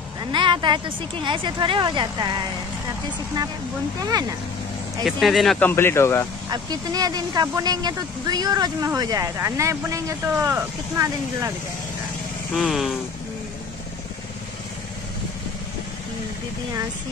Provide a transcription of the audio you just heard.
नहीं आता है तो सीखेंगे, ऐसे थोड़े हो जाता है। सब चीज सीखना, बुनते हैं ना। कितने दिन में कंप्लीट होगा? अब कितने दिन का बुनेंगे तो 2 रोज में हो जाएगा, नहीं बुनेंगे तो कितना दिन लग जाएगा। दीदी यहाँ।